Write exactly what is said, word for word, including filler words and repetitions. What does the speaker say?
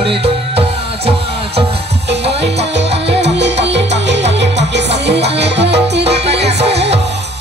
Walau akhir ini seakan terpisah.